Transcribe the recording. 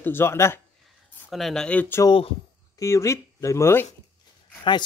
Tự dọn đây. Con này là Echo Kirit đời mới.